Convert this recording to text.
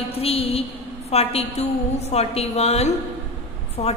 3, 42, 41.